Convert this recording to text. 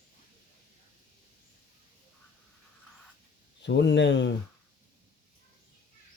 01